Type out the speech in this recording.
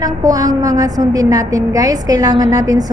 Lang po ang mga sundin natin guys. Kailangan natin